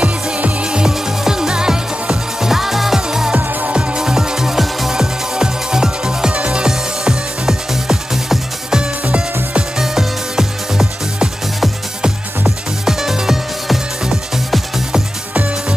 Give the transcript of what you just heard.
Crazy tonight. La la la la.